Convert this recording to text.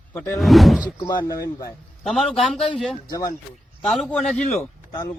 પટેલ કૌશિક કુમાર નવીનભાઈ. તમારું ગામ કયું છે? જવાનપુર. તાલુકો અને જિલ્લો? તાલુકો.